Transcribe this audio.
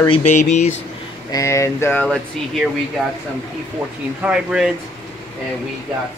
Babies. And let's see here, we got some P14 hybrids, and we got